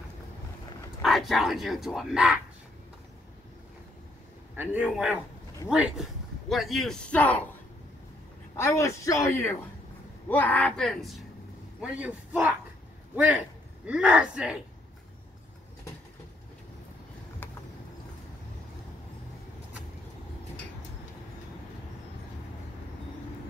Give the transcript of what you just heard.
I challenge you to a match, and you will reap what you sow. I will show you what happens when you fuck with mercy.